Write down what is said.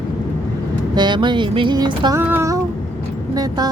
แต่ไม่มีสาวในตา